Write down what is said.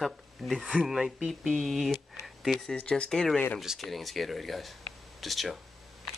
This is my pee-pee. This is just Gatorade. I'm just kidding. It's Gatorade, guys. Just chill.